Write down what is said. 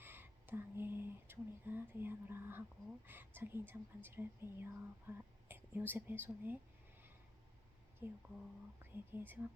땅의 총리가 되게 하노라 하고 자기 인장 반지를 빼어 요셉의 손에 끼우고 그에게.